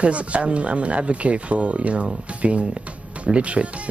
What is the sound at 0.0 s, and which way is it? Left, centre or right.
Speech, right.